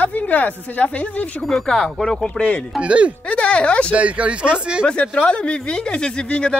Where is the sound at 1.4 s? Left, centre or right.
Centre.